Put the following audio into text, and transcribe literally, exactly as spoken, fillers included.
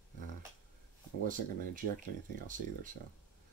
Uh, I wasn't gonna inject anything else either, so.